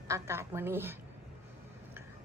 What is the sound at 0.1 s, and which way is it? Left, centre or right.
Speech, centre.